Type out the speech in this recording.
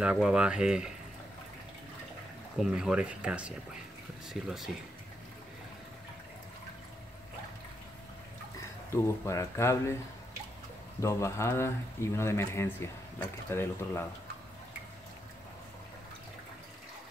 Agua baje con mejor eficacia, pues, por decirlo así. Tubos para cables, dos bajadas y una de emergencia, la que está del otro lado.